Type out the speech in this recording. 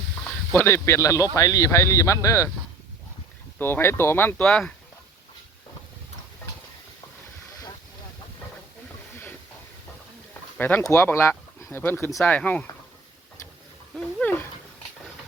บ่ได้เปลี่ยนละลบไผลี่ไผลี่มันเด้อ ตัวไผตัวมันตัว ไปทางขวาบักละให้เพิ่นขึ้นซ้ายเฮา